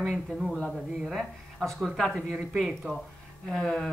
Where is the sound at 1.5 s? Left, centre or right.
Centre.